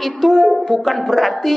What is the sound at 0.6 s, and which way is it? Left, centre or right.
Speech, centre.